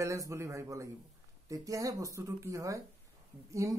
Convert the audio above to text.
Balance বুলি ভাবিব লাগিব। তেতিয়াহে বস্তুটো কি হয়।